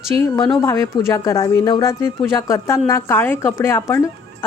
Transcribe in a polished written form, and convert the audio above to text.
मनोभावे पूजा करावी. नवरात्रीत पूजा करताना काळे कपडे आपण